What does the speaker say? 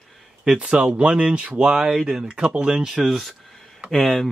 It's 1 inch wide and a couple inches and